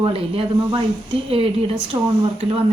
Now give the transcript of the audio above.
വളയില്ലേ, അതുമ്പോൾ white ADയുടെ stone വർക്കിൽ വന്ന.